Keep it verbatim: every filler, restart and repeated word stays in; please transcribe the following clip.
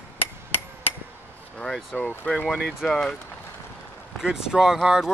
All right, so if anyone needs a good, strong, hard work.